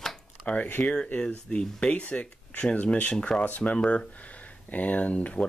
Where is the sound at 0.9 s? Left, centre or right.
Left.